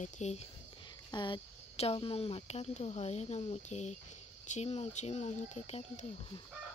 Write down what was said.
Chị cho mong mà căn thu hỏi nó một chị chỉ mong tôi căn thu.